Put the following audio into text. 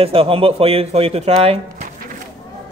Here's a homework for you to try.